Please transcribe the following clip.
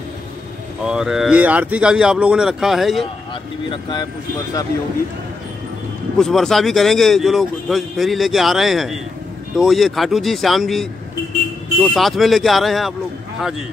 और ये आरती का भी आप लोगों ने रखा है, ये आरती भी रखा है, पुष्प वर्षा भी होगी। पुष्प वर्षा भी करेंगे जो लोग ध्वज फेरी लेके आ रहे हैं। तो ये खाटू जी श्याम जी तो साथ में लेके आ रहे हैं आप लोग? हाँ जी।